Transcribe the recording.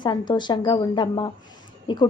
సంతోషంగా ఉండమ్మా. నీకు.